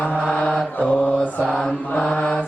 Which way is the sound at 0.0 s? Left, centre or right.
Right.